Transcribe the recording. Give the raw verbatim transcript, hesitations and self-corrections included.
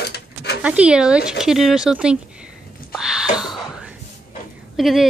I could get electrocuted or something. Wow. Look at this.